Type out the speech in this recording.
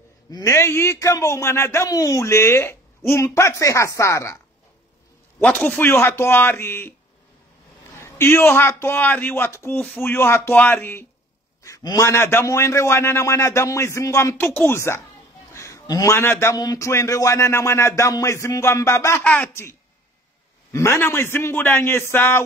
Ne yikamba umwanadamu ule umpatse hasara. Watukufu, iyo hatwari. Iyo hatwari, watukufu, iyo hatwari. Mwanadamu wendre wana na mwanadamu Mwezi Mungu amtukuza. Mwanadamu mtru wendre wana na mwanadamu Mwezi Mungu amba bahati. Mana Mwezi Mungu ndanyesao.